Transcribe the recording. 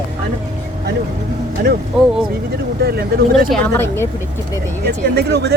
അനു, അനു, അനു. ഓ. ശ്രീവിദ്യയുടെ കൂട്ടുകാരില്ലേ? എന്തെങ്കിലും ഉപദേശം നിങ്ങൾ ക്യാമറ ഇങ്ങനെ പിടിക്കില്ലേ ദയവ് ചെയ്ത്. എന്തെങ്കിലും ഉപദേശം.